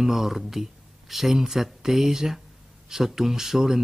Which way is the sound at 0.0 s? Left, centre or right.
Centre.